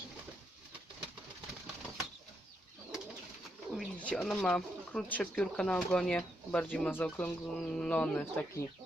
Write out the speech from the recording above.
Widzicie, ona ma krótsze piórka na ogonie, bardziej ma zaokrąglony w taki